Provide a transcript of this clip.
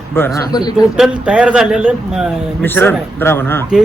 बर, हा. टोटल तयार झालेलं मिश्रण आहे. द्रावण, हा. ते.